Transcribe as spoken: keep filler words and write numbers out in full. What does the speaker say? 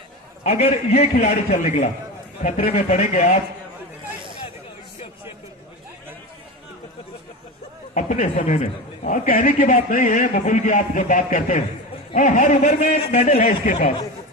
अगर ये खिलाड़ी चल निकला, खतरे में पड़ेंगे आप अपने समय में। हाँ, कहने की बात नहीं है मुकुल की, आप जब बात करते हैं और हर उम्र में मेडल है इसके पास।